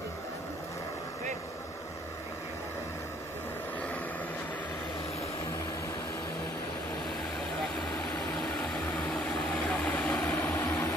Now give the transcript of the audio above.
(no speech)